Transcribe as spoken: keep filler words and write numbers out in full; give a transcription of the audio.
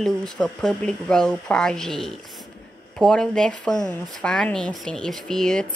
Used for public road projects. Part of that fund's financing is fuel.